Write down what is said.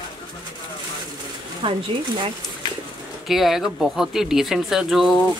हाँ जी, नेक्स्ट। के आएगा बहुत ही डिसेंट सा जो।